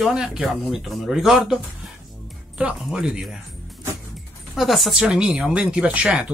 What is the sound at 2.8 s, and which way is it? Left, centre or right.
Speech, centre.